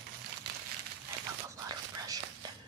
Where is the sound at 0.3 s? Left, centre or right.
Right.